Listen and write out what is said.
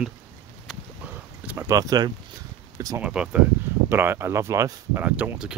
It's my birthday. It's not my birthday, but I love life and I don't want to kill.